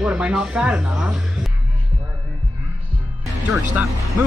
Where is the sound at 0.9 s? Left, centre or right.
Centre.